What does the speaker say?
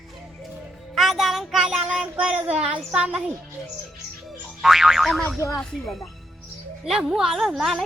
આ દાડા કાલે આલા એમ કરે છે, હાલતા નહીં. તમારા જેવા સી બધા. એટલે હું હાલો ના.